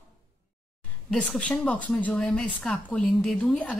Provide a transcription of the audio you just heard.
Description box में जो है मैं इसका आपको लिंक दे दूंगी। अगर